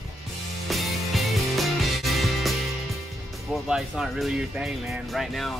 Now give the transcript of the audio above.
Sport bikes aren't really your thing, man. Right now,